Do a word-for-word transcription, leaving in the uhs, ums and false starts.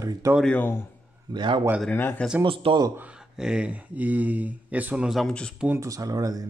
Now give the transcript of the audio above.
Territorio, de agua, drenaje, hacemos todo. Eh, y eso nos da muchos puntos a la hora de